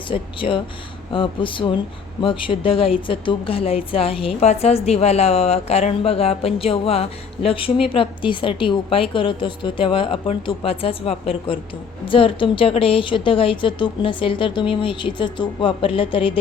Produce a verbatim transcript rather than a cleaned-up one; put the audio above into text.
स्वच्छ पुसून मग शुद्ध गाईचं तूप घालायचं आहे. तुपाचाच दिवा लावावा, कारण बघा आपण जेव्हा लक्ष्मी प्राप्तीसाठी उपाय करत असतो तेव्हा आपण तुपाचाच वापर करतो. जर तुमच्याकडे शुद्ध गाईचं तूप नसेल तर तुम्ही म्हैशीचं तूप वापरलं तरी.